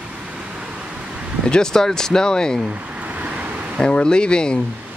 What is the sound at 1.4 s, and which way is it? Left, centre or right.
Speech, centre.